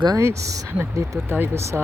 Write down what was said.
Guys, nandito tayo sa